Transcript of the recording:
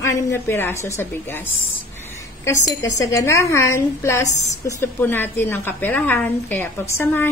6 na piraso sa bigas. Kasi kasaganahan plus gusto po natin ng kaperahan, kaya pagsamahin.